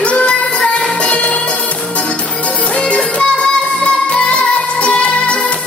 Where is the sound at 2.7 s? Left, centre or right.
Left.